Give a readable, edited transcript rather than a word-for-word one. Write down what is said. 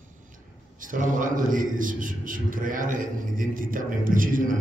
Sto lavorando sul creare un'identità ben precisa, una